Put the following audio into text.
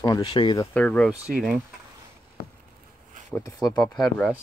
I wanted to show you the third row seating with the flip-up headrest.